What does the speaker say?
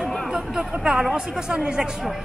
D'autre part, alors en ce qui concerne les actions,